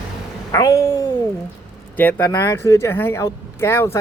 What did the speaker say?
เอา เจตนาคือจะให้เอาแก้วใส่